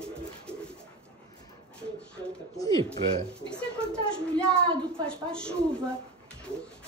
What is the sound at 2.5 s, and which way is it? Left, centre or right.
Speech, centre.